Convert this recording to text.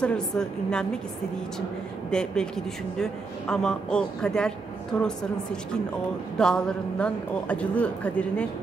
Uluslararası ünlenmek istediği için de belki düşündü ama o kader Torosların seçkin o dağlarından o acılı kaderini.